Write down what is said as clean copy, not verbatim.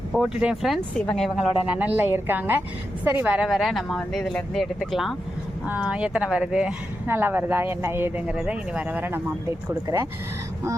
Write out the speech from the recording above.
போட்டுட்டேன் ஃப்ரெண்ட்ஸ். இவங்க இவங்களோட நிழலில் இருக்காங்க. சரி, வர வர நம்ம வந்து இதிலேருந்து எடுத்துக்கலாம். எத்தனை வருது, நல்லா வருதா, என்ன ஏதுங்கிறத இனி வர வர நம்ம அப்டேட் கொடுக்குறேன்.